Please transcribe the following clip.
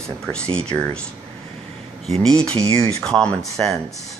And procedures. You need to use common sense.